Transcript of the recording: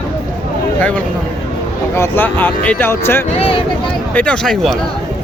শাহিওয়াল হালকা পাতলা। আর এটা হচ্ছে, এটাও শাহিওয়াল।